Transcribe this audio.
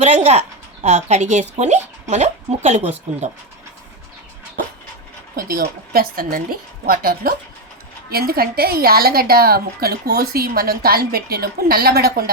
శుభ్రంగా కడిగేసుకొని మనం ముక్కలు కోసుకుందాం. కొద్దిగా ఉప్పేస్తానండి వాటర్లో, ఎందుకంటే ఈ ఆలుగడ్డ ముక్కలు కోసి మనం తాలింపు పెట్టేలోపు నల్లబడకుండా.